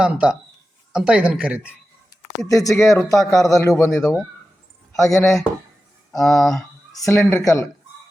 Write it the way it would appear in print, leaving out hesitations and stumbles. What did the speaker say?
ಅಂತ ಇದನ್ನು ಕರಿತೀವಿ. ಇತ್ತೀಚೆಗೆ ವೃತ್ತಾಕಾರದಲ್ಲಿಯೂ ಬಂದಿದ್ದವು. ಹಾಗೆಯೇ ಸಿಲಿಂಡ್ರಿಕಲ್.